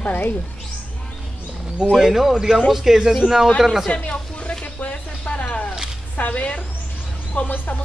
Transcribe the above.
Para ellos. Bueno, digamos que esa es una otra razón. A mí se me ocurre que puede ser para saber cómo estamos.